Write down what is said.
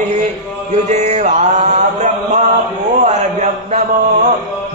युजे वा ब्रह्मा पूर्व्यं नमो।